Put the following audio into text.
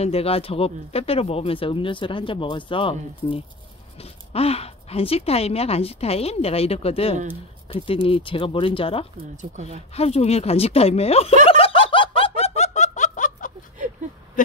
내가 저거 빼빼로 먹으면서 음료수를 한 잔 먹었어. 그랬더니 아, 간식 타임이야, 간식 타임? 내가 이랬거든. 그랬더니 제가 뭐랜 줄 알아? 응, 조카가. 하루 종일 간식 타임이에요?